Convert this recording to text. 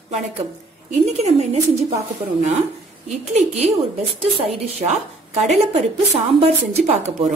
வணக்கம். இன்னைக்கு நம்ம என்ன செஞ்சு பார்க்க போறோம்னா, இட்லிக்கு ஒரு பெஸ்ட் சைட் டிஷ்ஷா கடலைப்பருப்பு சாம்பார் செஞ்சு பார்க்க போறோம்.